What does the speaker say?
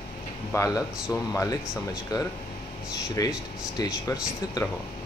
बालक सो मालिक समझकर श्रेष्ठ स्टेज पर स्थित रहो।